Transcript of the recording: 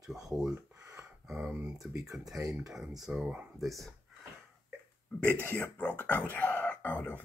hold, to be contained, and so this bit here broke out of